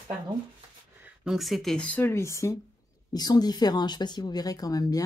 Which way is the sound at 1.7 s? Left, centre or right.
Centre.